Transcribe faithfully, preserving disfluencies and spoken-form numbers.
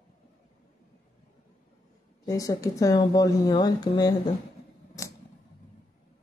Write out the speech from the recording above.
Isso aqui tá uma bolinha, olha que merda.